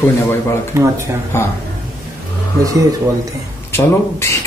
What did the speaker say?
कोई ना भाई बालक। अच्छा। हाँ। बस ये सवाल थे। चलो ठीक।